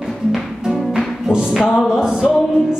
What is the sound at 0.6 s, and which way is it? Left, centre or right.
Music, centre.